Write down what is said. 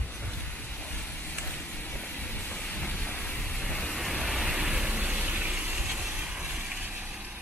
(no speech)